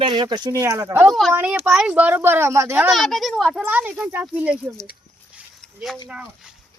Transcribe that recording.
કશું નહીં આલે. હવે પાણી એ પાણી બરોબર અમારે. હેડો ને. આગળ જઈને હોટલ આવે ને, એકન ચા પી લઈશું અમે. એવું ના હોય.